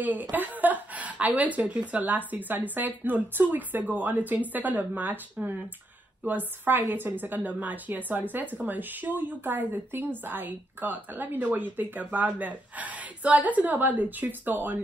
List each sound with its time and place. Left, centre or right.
0.0 s a woman's voice: right